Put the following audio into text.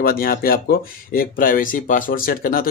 बाद यहाँ पे आपको एक privacy password set करना। तो।